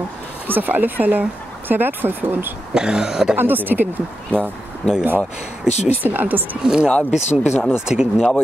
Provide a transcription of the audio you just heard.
Ist auf alle Fälle sehr wertvoll für uns. Anders tickenden. Ja, naja. Ein bisschen anders tickenden. Ja, ein bisschen anders tickenden, ja, aber